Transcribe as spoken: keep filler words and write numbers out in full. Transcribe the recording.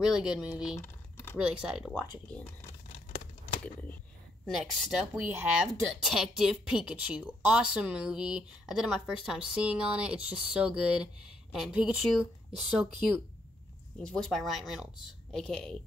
Really good movie. Really excited to watch it again. It's a good movie. Next up, we have Detective Pikachu. Awesome movie. I did it my first time seeing on it. It's just so good. And Pikachu is so cute. He's voiced by Ryan Reynolds, A K A.